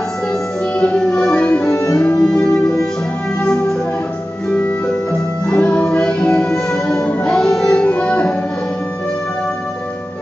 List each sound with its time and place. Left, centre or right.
0.7 s music: centre
1.7 s music: left
2.0 s music: centre
5.6 s music: centre
7.7 s music: centre